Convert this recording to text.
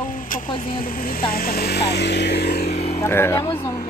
O cocôzinho do bonitão quando ele faz. Já colhemos um.